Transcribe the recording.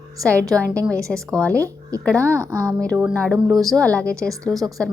Side jointing వేసేసుకోవాలి. ఇక్కడ మీరు నడుం లూజు అలాగే చెస్ట్ లూజ్ ఒకసారి.